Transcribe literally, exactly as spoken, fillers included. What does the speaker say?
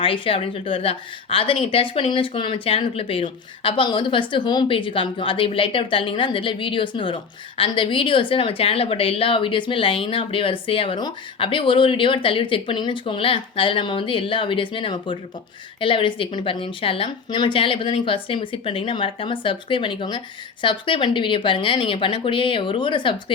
ஆயிஷா அப்படின்னு சொல்லிட்டு வருதா? அதை நீங்கள் டச் பண்ணிங்கன்னு வச்சுக்கோங்க, நம்ம சேனலுக்குள்ளே போயிடும். அப்போ அங்கே வந்து first home page காமிக்கும். அதை இப்படி லைட்டாக அப்படி தள்ளினீங்கன்னா அந்த இடத்துல வீடியோஸ்னு வரும். அந்த வீடியோஸை நம்ம சேனலில் போட்ட எல்லா வீடியோஸுமே லைனாக அப்படியே வரிசையாக வரும். அப்படியே ஒரு ஒரு வீடியோவை தள்ளி செக் பண்ணிங்கன்னு வச்சுக்கோங்களேன், அதில் நம்ம வந்து எல்லா வீடியோஸுமே நம்ம போட்டிருப்போம். எல்லா வீடியோஸும் செக் பண்ணி பாருங்கள் இன்ஷா அல்லாஹ். நம்ம சேனலை இப்போ தான் நீங்கள் first time visit பண்ணுறீங்கன்னா மறக்காமல் சப்ஸ்கிரைப் பண்ணிக்கோங்க. சப்ஸ்கிரைப் பண்ணிட்டு வீடியோ பாருங்கள். நீங்கள் பண்ணக்கூடிய ஒரு ஒரு சப்ஸ்கிரைப்.